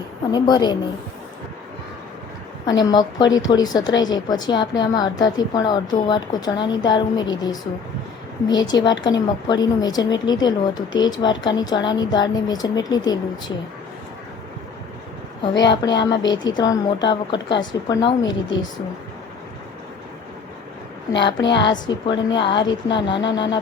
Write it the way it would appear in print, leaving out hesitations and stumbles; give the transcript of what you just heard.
અને બરે નહીં. અને મગફળી થોડી સતરાઈ જાય પછી આપણે આમાં અડધાથી પણ અડધો વાટકો ચણાની દાળ ઉમેરી દઈશું. મેં જે વાટકાની મગફળીનું મેજરમેન્ટ લીધેલું હતું તે જ વાટકાની ચણાની દાળને મેજરમેન્ટ લીધેલું છે. હવે આપણે આમાં 2થી 3 મોટા કટકા શ્રીફળના ઉમેરી દઈશું અને આપણે આ શ્રીફળને આ રીતના નાના નાના.